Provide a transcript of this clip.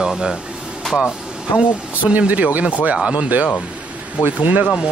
네. 그러니까 한국 손님들이 여기는 거의 안 온대요. 뭐 이 동네가 뭐.